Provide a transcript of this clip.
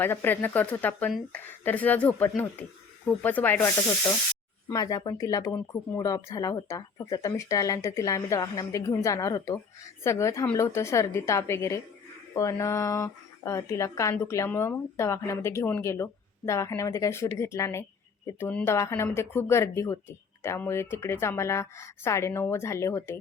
झोपायचा प्रयत्न करत होता, पण तरीसुद्धा झोपत नव्हती. खूपच वाईट वाटत होतं. माझा पण तिला बघून खूप मूड ऑफ झाला होता. फक्त आता मिस्टर आल्यानंतर तिला आम्ही दवाखान्यामध्ये घेऊन जाणार होतो. सगळं थांबलं होतं, सर्दी ताप वगैरे, पण तिला कान दुखल्यामुळं मग दवाखान्यामध्ये घेऊन गेलो. दवाखान्यामध्ये काही शूट घेतला नाही. तिथून दवाखान्यामध्ये खूप गर्दी होती, त्यामुळे तिकडेच आम्हाला 9:30 झाले होते.